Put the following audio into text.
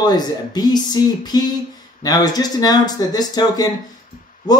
Is BCP. Now, it was just announced that this token will